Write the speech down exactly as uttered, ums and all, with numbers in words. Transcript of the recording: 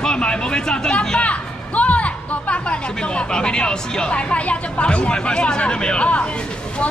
看觅无欲炸转去啊！五来五百块两这边五百要了死哦！五百块要就包起来，五百块收起来就没有了。我。